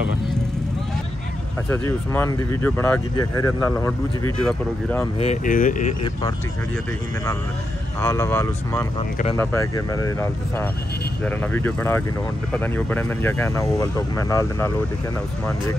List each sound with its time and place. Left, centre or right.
1.7 s speech: centre
5.2 s speech: left
8.0 s speech: centre